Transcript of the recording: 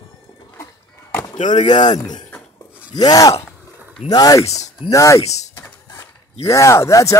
Do it again. Yeah. Nice. Nice. Yeah, that's